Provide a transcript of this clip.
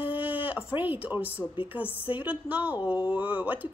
Afraid also, because you don't know what you